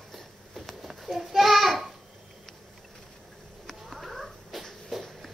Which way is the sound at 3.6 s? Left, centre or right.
Centre.